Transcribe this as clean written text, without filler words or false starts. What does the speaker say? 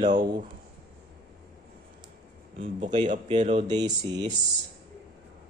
Bouquet of yellow daisies.